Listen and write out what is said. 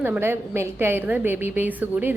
നമ്മുടെ മെൽറ്റായിരുന്ന baby base കൂടി.